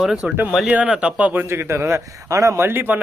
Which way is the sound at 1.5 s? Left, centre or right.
Right.